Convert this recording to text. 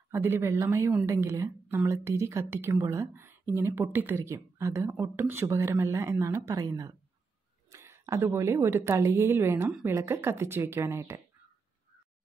അതിൽ വെള്ളമയം ഉണ്ടെങ്കിൽ നമ്മൾ തിരി കത്തിക്കുമ്പോൾ ഇങ്ങനെ പൊട്ടിത്തെറിക്കും. അത് ഒട്ടും ശുഭകരമല്ല എന്നാണ് പറയുന്നത്. അതുപോലെ ഒരു തളികയിൽ വേണം വിളക്ക് കത്തിച്ച് വയ്ക്കുവാനായിട്ട്.